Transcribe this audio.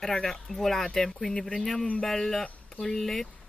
Raga, volate. Quindi prendiamo un bel polletto.